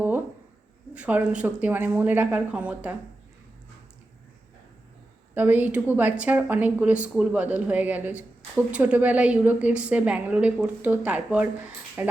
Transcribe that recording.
ও স্মরণশক্তি, মানে মনে রাখার ক্ষমতা। তবে এইটুকু বাচ্চার অনেকগুলো স্কুল বদল হয়ে গেল। খুব ছোটোবেলায় ইউরোকিডসে ব্যাঙ্গালোরে পড়তো, তারপর।